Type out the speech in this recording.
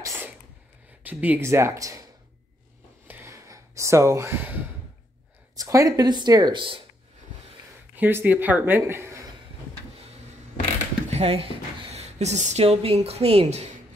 To be exact. So it's quite a bit of stairs. Here's the apartment. Okay, this is still being cleaned.